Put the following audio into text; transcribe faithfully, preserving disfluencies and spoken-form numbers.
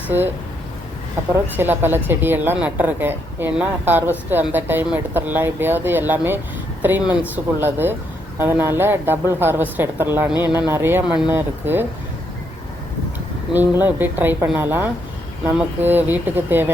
அப்புறம் சில பல செடியெல்லாம் நட்டிருக்கேன். ஏன்னா ஹார்வெஸ்ட்டு அந்த டைம் எடுத்துடலாம் எப்படியாவது. எல்லாமே த்ரீ மந்த்ஸுக்குள்ளது. அதனால் டபுள் ஹார்வெஸ்ட் எடுத்துடலான்னு. ஏன்னா நிறையா மண் இருக்குது. நீங்களும் இப்படி ட்ரை பண்ணலாம். நமக்கு வீட்டுக்கு தேவை.